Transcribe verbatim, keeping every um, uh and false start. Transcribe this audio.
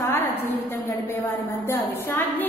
జీవితం గడిపే వారి మధ్య విషాగ్ని.